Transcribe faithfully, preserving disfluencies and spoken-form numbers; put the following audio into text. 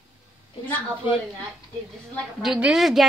You're not uploading that. Dude, this is like a Dude, this is